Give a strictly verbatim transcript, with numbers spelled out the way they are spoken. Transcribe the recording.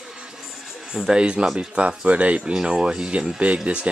Vays might be five foot eight, but you know what? He's getting big this game.